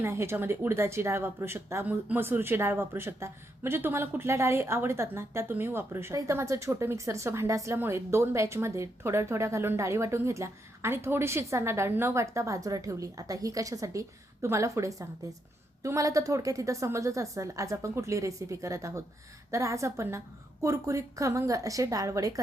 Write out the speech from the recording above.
ना ह्याच्यामध्ये उडदाची डाळ वापरू शकता, मसूरची डाळ वापरू शकता. म्हणजे तुम्हाला कुठल्या डाळी आवडतात ना त्या तुम्ही वापरू शकता. इथं माझं छोटं मिक्सरचं भांडं असल्यामुळे दोन बॅचमध्ये थोड्या थोड्या घालून डाळी वाटून घेतल्या आणि थोडीशी चणा डाळ न वाटता बाजूला ठेवली. आता ही कशासाठी तुम्हाला पुढे सांगतेच. तुम्हाला तर थोडक्यात इथं समजत असेल आज आपण कुठली रेसिपी करत आहोत. तर आज आपण ना कुरकुरीत खमंग असे डाळवडे.